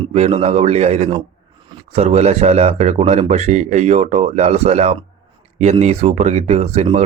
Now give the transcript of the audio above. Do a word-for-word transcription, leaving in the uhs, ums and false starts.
വേണു നാഗവള്ളിയായിരുന്നു. സർവകലാശാല, കിഴക്കുണരും പക്ഷി, അയ്യോട്ടോ, ലാൽ സലാം എന്നീ സൂപ്പർ ഹിറ്റ് സിനിമകൾ.